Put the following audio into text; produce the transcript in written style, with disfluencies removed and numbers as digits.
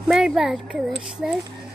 Merhaba arkadaşlar.